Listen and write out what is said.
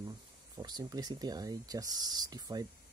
For simplicity, I just divide.